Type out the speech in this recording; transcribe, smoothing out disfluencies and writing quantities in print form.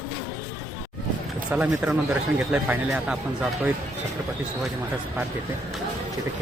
तर चला मित्रांनो, दर्शन घेतलं आहे फायनली. आता आपण जातोय छत्रपती शिवाजी महाराज पार्क येथे. तिथे.